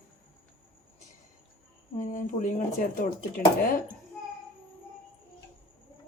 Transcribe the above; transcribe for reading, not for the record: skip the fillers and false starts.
അങ്ങനെ ഞാൻ പുളിയും കൂടെ ചേർത്ത് കൊടുത്തിട്ടുണ്ട്.